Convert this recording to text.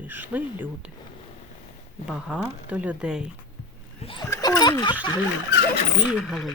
Йшли люди. Багато людей. Вони йшли, бігали.